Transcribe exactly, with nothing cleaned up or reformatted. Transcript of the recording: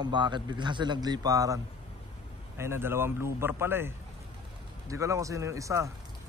Bakit bigla sila nagliparan? Ayun na, dalawang blue bar pala eh. Hindi ko alam kung sino yung isa.